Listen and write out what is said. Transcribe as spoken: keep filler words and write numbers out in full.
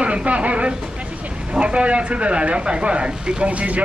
两百块了，好多要吃的来，两百块来，一公斤。